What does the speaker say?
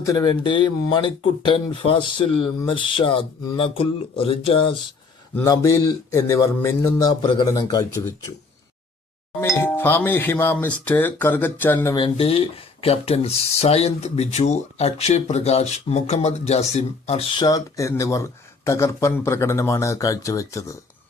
വേണ്ടി മണിക്കുട്ടൻ, ഫാസിൽ, മിർഷാദ്, നകുൽ, റിജാസ്, നബീൽ എന്നിവർ മിന്നുന്ന പ്രകടനം കാഴ്ചവെച്ചു. ഫാമി ഹിമ മിസ്റ്റ് കറുകച്ചാലിനു വേണ്ടി ക്യാപ്റ്റൻ സായന്ത് ബിജു, അക്ഷയ് പ്രകാശ്, മുഹമ്മദ് ജാസിം, അർഷാദ് എന്നിവർ തകർപ്പൻ പ്രകടനമാണ് കാഴ്ചവെച്ചത്.